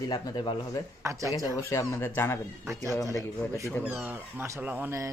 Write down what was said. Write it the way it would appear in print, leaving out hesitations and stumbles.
দিলে আপনাদের ভালো হবে। ঠিক আছে, অবশ্যই আপনাদের জানাবেন যে কিভাবে আমরা গিভওয়েটা দিতে পারি। মাশাআল্লাহ, অনেক।